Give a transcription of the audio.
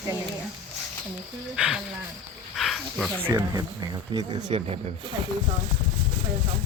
อันนี้คือด้านล่าง พวกเซียนเห็ดนี่ครับ มีแต่เซียนเห็ดเลย ที่ไข่ตีสองไปสอง